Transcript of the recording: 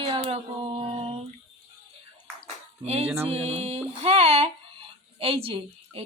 রকম। এই যে, হ্যাঁ, এই যে।